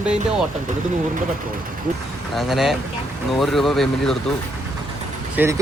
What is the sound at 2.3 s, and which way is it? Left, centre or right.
Speech, centre.